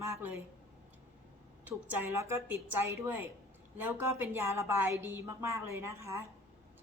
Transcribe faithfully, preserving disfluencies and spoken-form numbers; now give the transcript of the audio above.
มากเลย ถูกใจแล้วก็ติดใจด้วย แล้วก็เป็นยาระบายดีมากๆเลยนะคะ